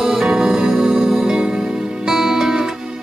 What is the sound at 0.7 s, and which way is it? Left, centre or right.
Music, centre.